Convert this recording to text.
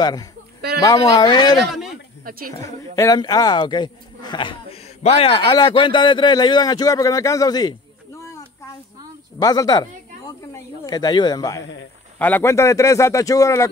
Vamos a ver. Ah, ok. Vaya, a la cuenta de tres. ¿Le ayudan a Sugar porque no alcanza o sí? No alcanza. ¿Va a saltar? No, que me ayuden. Que te ayuden, vaya. A la cuenta de tres salta Sugar. A la